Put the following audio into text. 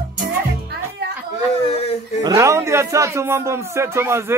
Raundi ya tatu, mambo mseto mazee.